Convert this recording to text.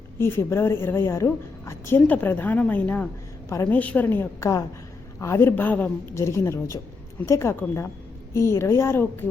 ఈ ఫిబ్రవరి 26 అత్యంత ప్రధానమైన పరమేశ్వరుని యొక్క ఆవిర్భావం జరిగిన రోజు. అంతేకాకుండా ఈ 26కి.